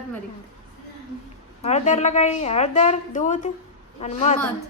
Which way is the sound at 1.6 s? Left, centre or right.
Centre.